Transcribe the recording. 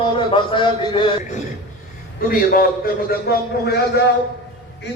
বাঁচায়া দিবে। তুমি ইবাদতের মধ্যে মগ্ন হয়ে যাও।